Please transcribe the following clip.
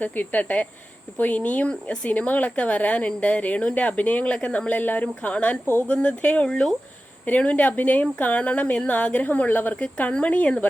കിട്ടട്ടെ. ഇപ്പോൾ ഇനിയും സിനിമകളൊക്കെ വരാനുണ്ട്. രേണുവിന്റെ അഭിനയങ്ങളൊക്കെ നമ്മളെല്ലാവരും കാണാൻ പോകുന്നതേ ഉള്ളൂ. രേണുവിന്റെ അഭിനയം കാണണം എന്ന് ആഗ്രഹമുള്ളവർക്ക് കൺമണി എന്ന്